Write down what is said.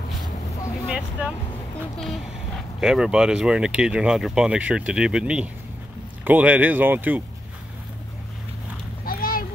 You missed them? Mm-hmm. Everybody's wearing a Cajun Hydroponic shirt today but me. Colt had his on too.